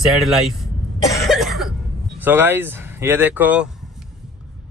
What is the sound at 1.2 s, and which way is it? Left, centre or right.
Cough, centre.